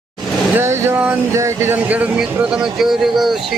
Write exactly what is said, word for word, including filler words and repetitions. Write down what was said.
જય જવાન, જય કિસાન. ખેડૂત મિત્રો, તમે જોઈ રહ્યા છો.